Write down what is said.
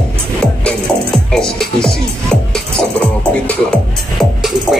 N S B C Sembrono Beat Club.